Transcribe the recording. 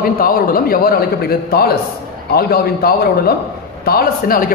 தாவர உடலம் எவ்வாறு அழைக்கப்படுகிறது? தாலஸ். ஆல்காவின் தாவர உடலம் தாலஸ் என அழைக்கப்படுகிறது.